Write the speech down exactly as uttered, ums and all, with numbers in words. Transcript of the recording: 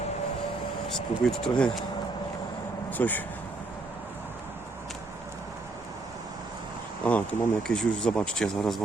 Spróbuję tu trochę coś. A, tu mamy jakieś już, zobaczcie, zaraz.